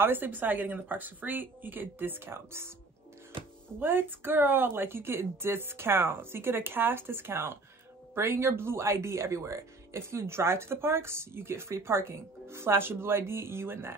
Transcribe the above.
Obviously, besides getting in the parks for free, you get discounts. What, girl? Like, you get discounts. You get a cash discount. Bring your BlueID everywhere. If you drive to the parks, you get free parking. Flash your BlueID, you in that.